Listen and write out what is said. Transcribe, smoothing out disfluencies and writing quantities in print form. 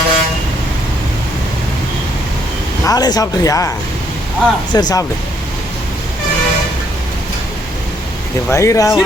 நாளே சாப்பிட்றியா? சரி சாப்பிடு. இது வயிறா?